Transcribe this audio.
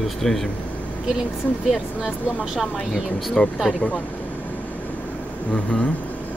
Strângem. Ele încă sunt verzi, noi să luăm așa mai nu Ia cum stau pe capac. tare Coapte.